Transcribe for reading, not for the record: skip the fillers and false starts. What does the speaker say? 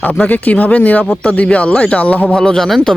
আপনাকে কিভাবে নিরাপত্তা দিবে আল্লাহ, এটা আল্লাহ ভালো জানেন। তবে